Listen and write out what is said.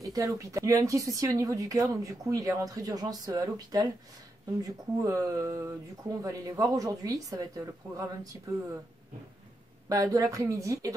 Était à l'hôpital. Il a eu un petit souci au niveau du cœur, donc du coup il est rentré d'urgence à l'hôpital. Donc du coup on va aller les voir aujourd'hui. Ça va être le programme un petit peu de l'après-midi. Et